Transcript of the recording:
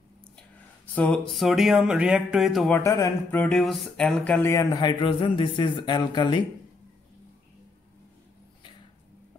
So sodium react with water and produce alkali and hydrogen. This is alkali.